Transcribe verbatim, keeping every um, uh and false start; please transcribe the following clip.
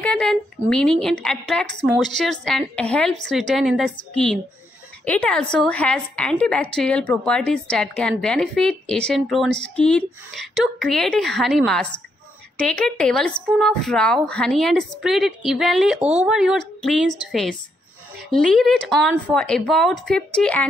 And meaning it attracts moisture and helps retain in the skin. It also has antibacterial properties that can benefit acne-prone skin. To create a honey mask, take a tablespoon of raw honey and spread it evenly over your cleansed face. Leave it on for about fifty and